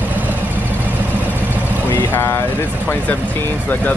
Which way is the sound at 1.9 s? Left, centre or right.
Left.